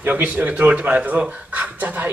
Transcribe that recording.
여기 들어올 때만 해도 각자 다.